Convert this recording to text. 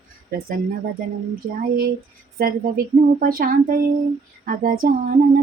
ప్రసన్నవదనం ధ్యాయేత్ సర్వవిఘ్నోపశాంతయే. అగజానన.